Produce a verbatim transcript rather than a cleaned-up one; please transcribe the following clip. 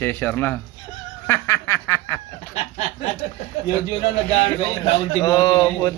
Cheshire na. Yun yun ang nag-ano sa'yo, taong demonyo na yun. Oh,